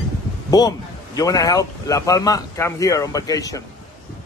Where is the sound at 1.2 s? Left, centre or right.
Centre.